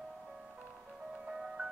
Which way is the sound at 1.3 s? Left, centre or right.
Centre.